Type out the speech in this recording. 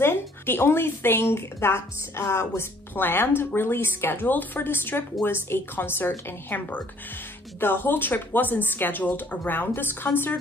The only thing that was planned, really scheduled for this trip, was a concert in Hamburg. The whole trip wasn't scheduled around this concert.